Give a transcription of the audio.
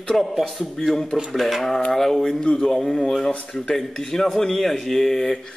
Purtroppo ha subito un problema, l'avevo venduto a uno dei nostri utenti cinafoniaci e